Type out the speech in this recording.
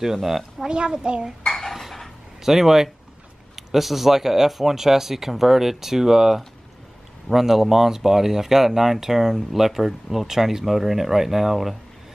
Doing that. Why do you have it there? So anyway, this is like a F1 chassis converted to run the Le Mans body. I've got a 9-turn Leopard little Chinese motor in it right now with a